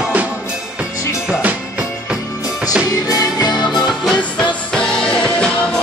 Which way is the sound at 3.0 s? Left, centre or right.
Left.